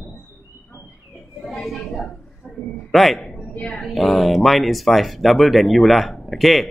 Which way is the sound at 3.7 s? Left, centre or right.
Centre.